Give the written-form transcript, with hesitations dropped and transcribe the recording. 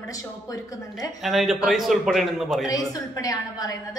നമ്മുടെ ഷോപ്പ് ഒരുക്കുന്നുണ്ട്. ഞാൻ അതിന്റെ പ്രൈസ് ഉൾപ്പെടെയാണ് ഇന്ന് പറയുന്നത്. പ്രൈസ് ഉൾപ്പെടെയാണ് പറയുന്നത്.